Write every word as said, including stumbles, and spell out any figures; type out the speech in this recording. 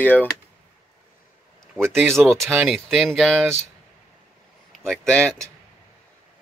With these little tiny thin guys like that.